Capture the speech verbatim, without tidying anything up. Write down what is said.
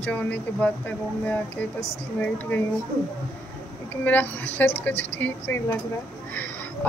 होने के बाद मैं रूम में आके बस लेट गई हूँ क्योंकि मेरा हालत कुछ ठीक नहीं लग रहा।